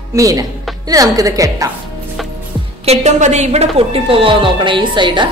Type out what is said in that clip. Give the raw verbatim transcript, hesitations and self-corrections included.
മീന്. ഇനി നമുക്കിത് കെട്ടാം. കെട്ടുമ്പോൾ അത് ഇവിടെ പൊട്ടിപ്പോവാതെ നോക്കണം ഈ സൈഡ്.